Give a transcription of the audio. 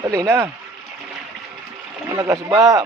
Dali na. Malakas ba?